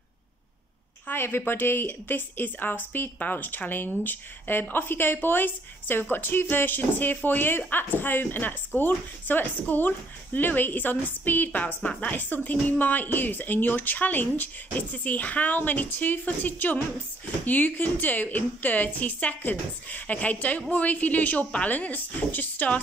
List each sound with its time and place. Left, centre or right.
1.0 s a woman's voice: left